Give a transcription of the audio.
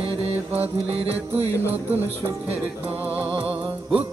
রে বাঁধলি রে তুই নতুন সুখের ঘর।